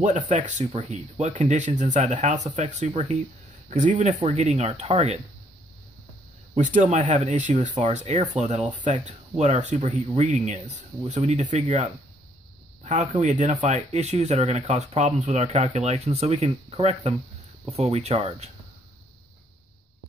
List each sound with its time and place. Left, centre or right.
0.3 s speech: right
6.5 s speech: right